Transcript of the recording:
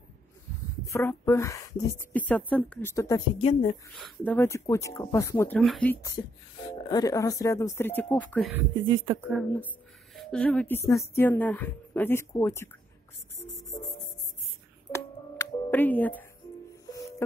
Фраппе 250 цен, конечно, что-то офигенное. Давайте котика посмотрим. Видите, раз рядом с Третьяковкой. Здесь такая у нас живопись настенная. А здесь котик. Привет.